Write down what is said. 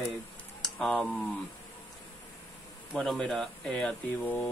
Bueno, mira, activo.